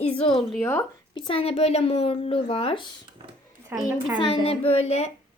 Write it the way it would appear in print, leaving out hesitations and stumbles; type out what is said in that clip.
izi oluyor. Bir tane böyle morlu var. Bir tane de Bir tane böyle.